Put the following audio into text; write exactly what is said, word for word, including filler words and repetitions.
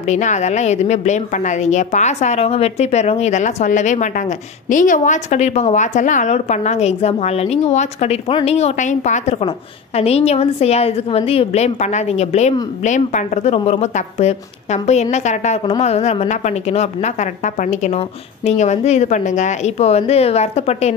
அப்படின்னா அதெல்லாம் எதுவுமே ப்ளேம் பண்ணாதீங்க. பாஸ் ஆகிறவங்க, வெற்றி பெறவங்க இதெல்லாம் சொல்லவே மாட்டாங்க. நீங்கள் வாட்ச் கட்டிட்டு போங்க, வாட்செல்லாம் அலோட் பண்ணாங்க எக்ஸாம் ஹாலில். நீங்கள் வாட்ச் கட்டிட்டு போனால் நீங்கள் ஒரு டைம் பார்த்துருக்கணும். நீங்கள் வந்து செய்யாததுக்கு வந்து ப்ளேம் பண்ணாதீங்க. ப்ளேம் ப்ளேம் பண்ணுறது ரொம்ப ரொம்ப தப்பு. நம்ம என்ன கரெக்டாக இருக்கணுமோ அதை வந்து நம்ம என்ன பண்ணிக்கணும் அப்படின்னா கரெக்டாக பண்ணிக்கணும். நீங்கள் வந்து இது பண்ணுங்கள். இப்போ வந்து வருத்தப்பட்டு.